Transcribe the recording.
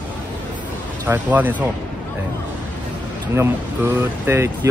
잘 보완해서 작년 그때.